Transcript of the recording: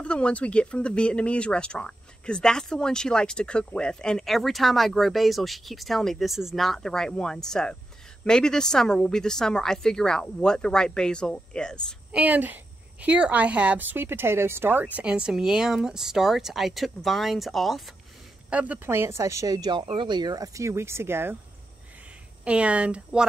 The ones we get from the Vietnamese restaurant, because that's the one she likes to cook with. And every time I grow basil, she keeps telling me this is not the right one. So maybe this summer will be the summer I figure out what the right basil is. And here I have sweet potato starts and some yam starts. I took vines off of the plants I showed y'all earlier a few weeks ago. And what